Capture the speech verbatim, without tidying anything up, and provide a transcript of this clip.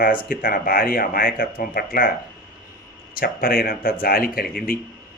రాజుకి తన భార్య అమాయకత్వం పట్ల చెప్పలేనంత జాలి కలిగింది.